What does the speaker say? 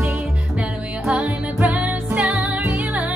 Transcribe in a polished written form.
That we are in my brand new story.